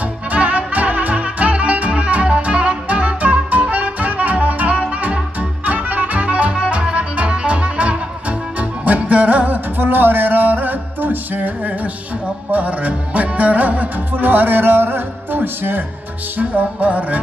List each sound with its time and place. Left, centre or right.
0.3 s music: right
16.3 s music: right